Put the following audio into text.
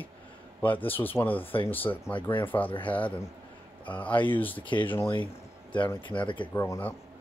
But this was one of the things that my grandfather had, and I used occasionally down in Connecticut growing up.